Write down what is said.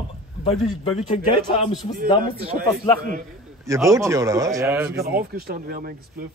Weil wir kein Geld haben, da musste ich schon fast lachen. Ihr wohnt hier, oder was? Ja, wir sind gerade aufgestanden, wir haben ein Gespliff.